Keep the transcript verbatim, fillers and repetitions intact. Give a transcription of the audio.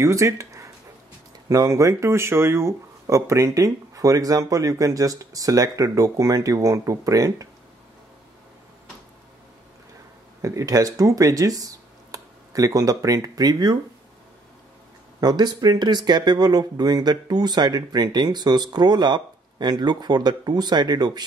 Use it. Now I'm going to show you a printing. For example, you can just select a document you want to print. It has two pages. Click on the print preview. Now this printer is capable of doing the two-sided printing, so scroll up and look for the two-sided option.